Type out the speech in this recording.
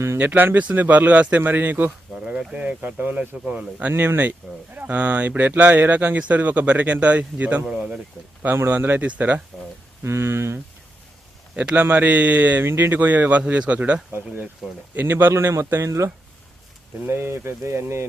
ఎట్లా అనిపిస్తుంది బర్రెలు కాస్తే మరి నీకు? బర్రెగైతే కట్ట ఉన్నది, సుఖం ఉన్నది. అన్నీ ఉన్నాయి. ఇప్పుడు ఎట్లా, ఏ రకంగా ఇస్తారు? ఒక బర్రెకి ఎంత జీతం? 1300 ఇస్తారు. 1300 అయితే ఇస్తారా? ఎట్లా మరి ఇంటింటికి పోయి వసూలు చేసుకోవచ్చుడా? వసూలు చేసుకోండి. ఎన్ని బర్రెలు ఉన్నాయి మొత్తం ఇందులో? చిన్నవి పెద్దవి అన్ని.